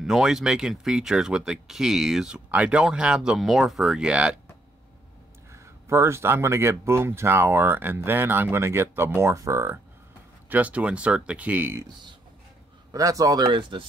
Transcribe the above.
Noise-making features with the keys. I don't have the Morpher yet. First, I'm going to get Boomtower, and then I'm going to get the Morpher, just to insert the keys. But that's all there is to